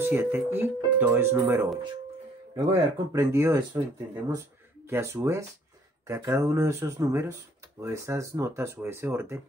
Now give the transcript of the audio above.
7 y Do es número 8. Luego de haber comprendido esto, entendemos que a su vez, que a cada uno de esos números o de esas notas o ese orden,